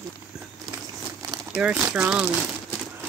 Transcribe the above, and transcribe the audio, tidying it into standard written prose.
You're strong.